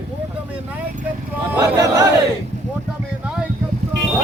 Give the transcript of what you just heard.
కూటమి నాయకత్వం, కూటమి నాయకత్వం.